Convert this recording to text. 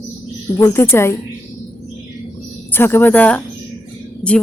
বলতে চাই, ছকে বাঁধা।